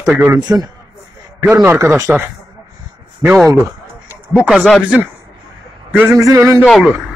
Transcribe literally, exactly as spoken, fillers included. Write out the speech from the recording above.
Da görünsün. Görün arkadaşlar ne oldu. Bu kaza bizim gözümüzün önünde oldu.